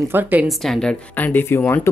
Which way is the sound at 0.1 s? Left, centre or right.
Right.